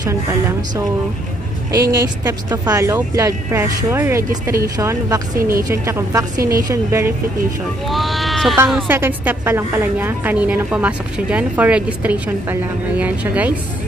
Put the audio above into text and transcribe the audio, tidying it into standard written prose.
Pa lang. So, ayun nga yung steps to follow: blood pressure, registration, vaccination, tsaka vaccination verification. So, pang second step pa lang pala niya. Kanina nung pumasok siya dyan, for registration pa lang. Ayan siya, guys.